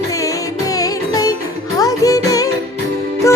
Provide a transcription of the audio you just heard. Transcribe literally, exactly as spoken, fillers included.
மேன்மை ஆகினேன்.